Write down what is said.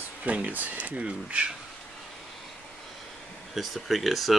Thing is huge. Here's the figure itself.